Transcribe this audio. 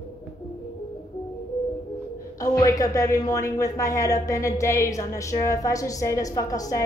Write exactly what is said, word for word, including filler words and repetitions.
I wake up every morning with my head up in a daze. I'm not sure if I should say this, fuck, I'll say.